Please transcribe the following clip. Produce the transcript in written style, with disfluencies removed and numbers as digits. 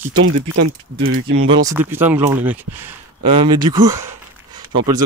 Qui tombent des putains de, qui m'ont balancé des putains de glands, les mecs. Mais du coup, je vais un peu les.